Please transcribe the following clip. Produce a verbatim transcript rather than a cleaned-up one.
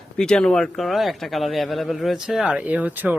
পিটান work করা একটা কালারে অ্যাভেলেবেল রয়েছে। আর এ হচ্ছে।